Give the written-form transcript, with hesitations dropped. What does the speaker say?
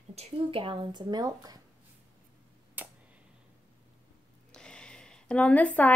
And 2 gallons of milk. And on this side,